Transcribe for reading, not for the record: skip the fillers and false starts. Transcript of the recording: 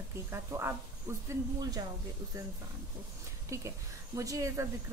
सकेगा, तो आप उस दिन भूल जाओगे उस इंसान को, ठीक है। मुझे ऐसा दिख